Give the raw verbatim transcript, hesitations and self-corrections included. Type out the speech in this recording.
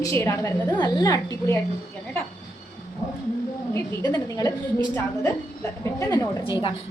ഷെയ്ഡാണ് വരുന്നത്. നല്ല അടിപൊളിയായിട്ടുള്ള കുർത്തിയാണ് കേട്ടോ. ഓക്കെ, വേഗം തന്നെ നിങ്ങൾ ഇഷ്ടമാകുന്നത് പെട്ടെന്ന് തന്നെ ഓർഡർ ചെയ്യുക.